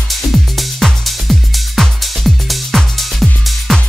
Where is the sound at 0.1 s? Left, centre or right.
Centre.